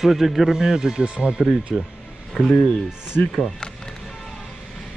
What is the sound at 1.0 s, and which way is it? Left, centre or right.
Speech, right.